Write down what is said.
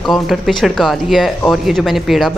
Counter पे छिड़का लिया है। और ये जो मैंने पेड़ा।